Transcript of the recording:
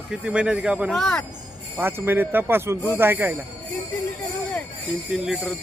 किती महिन्याची गाभण आहे? 5 महिने तपासून. दूध आहे का याला? 3-3 लिटर दूध आहे. 3-3 लिटर.